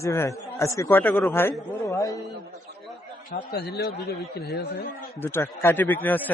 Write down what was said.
জি ভাই, আজকে কয়টা গরু ভাই? গরু ভাই 7টা ছিল, দুটো বিক্রি হয়েছে। দুটা কাটে বিক্রি হচ্ছে।